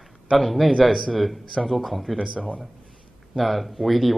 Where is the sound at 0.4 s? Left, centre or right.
Centre.